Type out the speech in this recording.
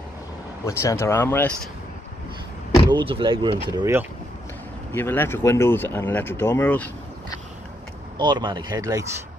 with centre armrest, loads of legroom to the rear. You have electric windows and electric door mirrors, automatic headlights.